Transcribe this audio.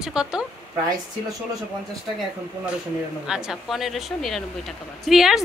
কত? প্রাইস ছিল 1650 টাকা, এখন 1599। আচ্ছা, 1599 টাকা। ভিউয়ার্স।